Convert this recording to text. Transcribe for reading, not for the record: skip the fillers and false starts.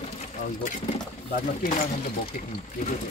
아, 이거 마지막 게임 하는 사람들 먹게끔 얘기해줘.